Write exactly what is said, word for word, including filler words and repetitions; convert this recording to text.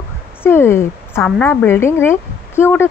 ସେ ସାମ୍ନା ବିଲ୍ଡିଂ ରେ କିଏ ଗୋଟେ।